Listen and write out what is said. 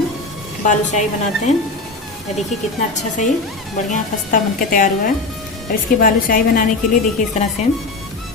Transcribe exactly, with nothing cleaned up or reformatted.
बालूशाही बनाते हैं। ये देखिए कितना अच्छा सा ये बढ़िया खस्ता बनके तैयार हुआ है। अब इसकी बालूशाही बनाने के लिए देखिए इस तरह से हम।